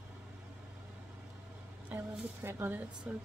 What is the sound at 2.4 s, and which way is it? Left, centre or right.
Speech, right.